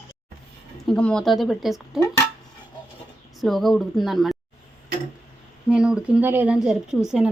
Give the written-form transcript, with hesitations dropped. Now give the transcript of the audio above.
ఇంకా మూత అయితే పెట్టేసుకుంటే స్లోగా ఉడుకుతుంది అనమాట. నేను ఉడికిందా లేదా అని జరిపి చూసాను.